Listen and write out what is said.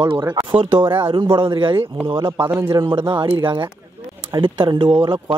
பால் ஒரு ஃபோர்த் ஓவரை அருண் போட வந்திருக்காரு. 3 ஓவரில் 15 ரன் மட்டும் தான் ஆடி இருக்காங்க. அடுத்த 2 ஓவரில்.